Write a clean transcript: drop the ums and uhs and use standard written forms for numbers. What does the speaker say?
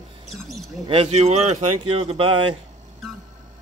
As you were. Thank you. Goodbye.